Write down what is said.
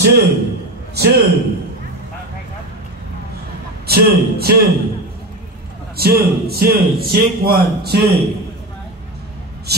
Two, two, two, two, two, two, check one, two.